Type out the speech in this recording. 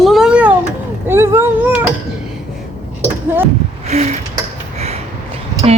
Sallanamıyorum. Enes Allah.